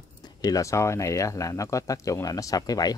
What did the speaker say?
Thì lò xo này á, là nó có tác dụng là nó sập cái bẫy.